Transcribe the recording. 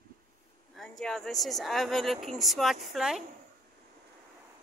And yeah, this is overlooking Swartvlei.